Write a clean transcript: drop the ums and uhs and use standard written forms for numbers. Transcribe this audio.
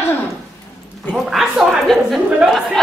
I saw how you was moving those.